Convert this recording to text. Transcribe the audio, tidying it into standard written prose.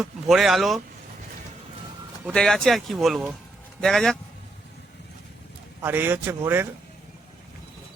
ভোরে আলো উঠে গেছে, আর কি বলবো, দেখা যাক। আর এই হচ্ছে ভোরের।